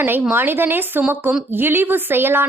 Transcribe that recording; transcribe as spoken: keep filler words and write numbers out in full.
மனிதனே சுமக்கும் இழிவு செயலான.